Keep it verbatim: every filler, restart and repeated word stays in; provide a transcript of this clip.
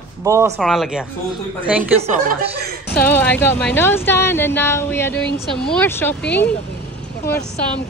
बहुत सोहना लग्या। Thank you so much. So I got my nose done and now we are doing some more shopping for some.